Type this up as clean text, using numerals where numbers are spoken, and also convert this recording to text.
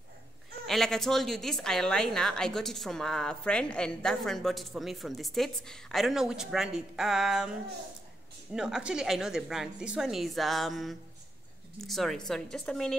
And like I told you, this eyeliner, I got it from a friend, and that friend bought it for me from the States. I don't know which brand it, no, actually I know the brand. This one is, sorry, just a minute.